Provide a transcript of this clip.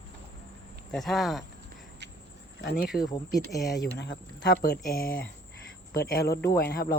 แต่ถ้า อันนี้คือผมปิดแอร์อยู่นะครับ ถ้าเปิดแอร์รถด้วยนะครับเรา